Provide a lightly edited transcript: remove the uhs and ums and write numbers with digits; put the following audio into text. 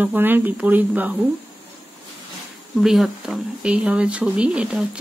কোণের বিপরীত বাহু বৃহত্তম। এই হবে ছবি, এটা হচ্ছে।